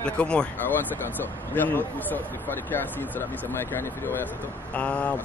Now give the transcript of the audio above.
Look more. 1 second, so we have to so for the car scene, so that means my car need to do what you. Ah.